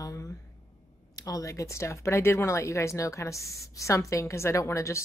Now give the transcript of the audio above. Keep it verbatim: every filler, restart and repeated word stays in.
Um, all that good stuff. But I did wanna let you guys know kind of something, 'cause I don't wanna just